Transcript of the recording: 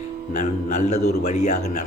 நல்லதொரு வழியாக.